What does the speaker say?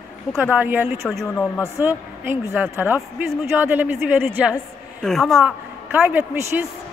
Bu kadar yerli çocuğun olması en güzel taraf. Biz mücadelemizi vereceğiz. Evet. Ama kaybetmişiz.